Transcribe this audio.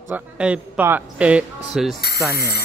这 A8A 13年了。